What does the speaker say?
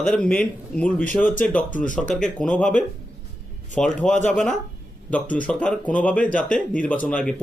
তাদের মেইন মূল বিষয় হচ্ছে ডক্টর সরকারকে কোনোভাবে ফল্ট হওয়া যাবে না, ডক্টর সরকার কোনোভাবে যাতে নির্বাচনের আগে।